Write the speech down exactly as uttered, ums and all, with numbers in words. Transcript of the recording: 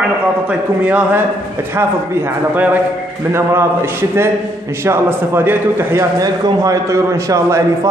نقاط اعطيتكم إياها تحافظ بيها على طيرك من أمراض الشتاء. ان شاء الله استفاديتوا، تحياتنا لكم. هاي الطيور ان شاء الله اليفات.